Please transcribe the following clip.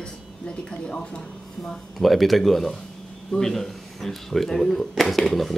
Let it cut it off lah. 是吗？ But appetite good or not? Good. Yes. Wait, Very good. Just open up.